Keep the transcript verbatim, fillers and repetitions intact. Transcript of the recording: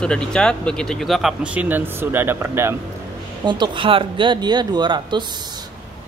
Sudah dicat, begitu juga kap mesin dan sudah ada peredam. Untuk harga dia dua ratus.